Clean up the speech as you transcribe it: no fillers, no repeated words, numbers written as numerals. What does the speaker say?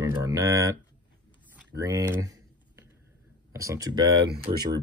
Garnett, green. That's not too bad. Pretty sure we